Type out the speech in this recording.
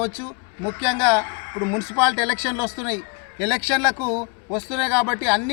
ముఖ్యంగా ఇప్పుడు మున్సిపాలిటీ ఎలక్షన్లు వస్తున్నాయి, ఎలక్షన్లకు వస్తున్నాయి కాబట్టి అన్ని.